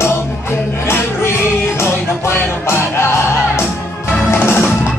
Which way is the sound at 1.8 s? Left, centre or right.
Left.